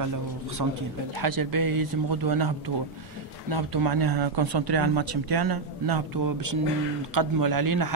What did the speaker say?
وقسنطين. الحاجة الباهيه لازم غدوه نهبطوا معناها concentrés على الماتش نتاعنا، نهبطوا باش نقدموا اللي علينا.